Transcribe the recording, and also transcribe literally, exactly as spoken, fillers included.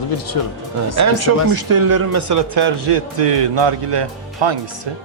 Bir içiyorum. Evet, En çok müşterilerin mesela tercih ettiği nargile hangisi?